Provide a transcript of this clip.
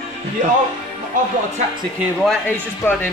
Yeah, I've got a tactic here, right? He's just burnt him.